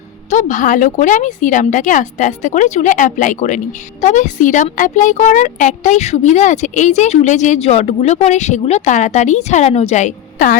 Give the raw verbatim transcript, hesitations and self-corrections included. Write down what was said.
তো ভালো করে আমি সিরামটাকে আস্তে আস্তে করে চুলে অ্যাপ্লাই করে নিই। তবে সিরাম অ্যাপ্লাই করার একটাই সুবিধা আছে, এই যে চুলে যে জটগুলো পড়ে সেগুলো তাড়াতাড়িই ছাড়ানো যায়। তার।